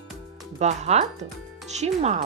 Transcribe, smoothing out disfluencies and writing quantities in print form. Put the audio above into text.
Багато чи мало?